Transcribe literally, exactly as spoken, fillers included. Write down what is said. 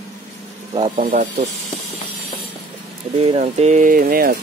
delapan ratus. Jadi nanti ini